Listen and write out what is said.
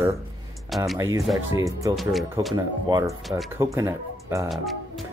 I use actually a filter, a coconut water, coconut.